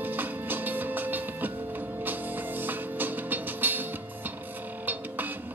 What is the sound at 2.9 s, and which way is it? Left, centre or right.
Music, right.